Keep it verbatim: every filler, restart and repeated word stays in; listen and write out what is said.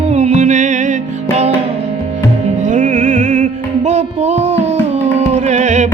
ને આ ભર બપોરે.